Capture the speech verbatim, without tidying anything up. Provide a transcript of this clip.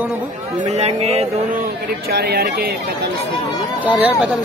दोनों को? मिल जाएंगे दोनों करीब चार हजार के पैंतालीस सौ। चार हजार पैंतालीस।